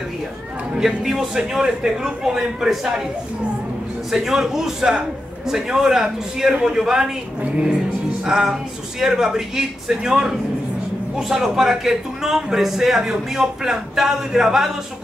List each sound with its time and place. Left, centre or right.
0.7 s a man's voice: centre
4.1 s a man's voice: centre